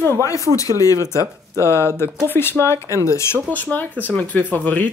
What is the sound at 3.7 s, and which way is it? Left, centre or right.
Speech, left.